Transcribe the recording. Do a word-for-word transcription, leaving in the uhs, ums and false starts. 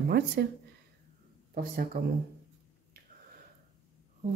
Информация по-всякому.